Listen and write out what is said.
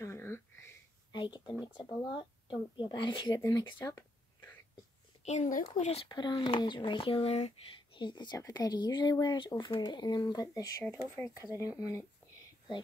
Shauna. I get them mixed up a lot. Don't feel bad if you get them mixed up. And Luke will just put on his regular, his stuff that he usually wears over it, and then put the shirt over it because I didn't want it like.